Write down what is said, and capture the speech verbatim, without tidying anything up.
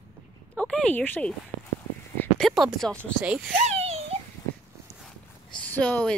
Okay, you're safe. Piplup is also safe. So